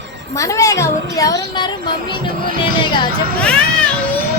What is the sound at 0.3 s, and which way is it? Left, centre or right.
A woman's voice, centre.